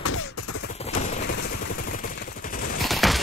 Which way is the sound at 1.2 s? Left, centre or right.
Left.